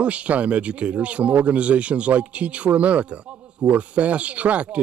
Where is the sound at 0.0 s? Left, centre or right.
Right.